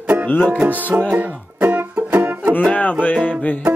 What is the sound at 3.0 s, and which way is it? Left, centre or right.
Music, left.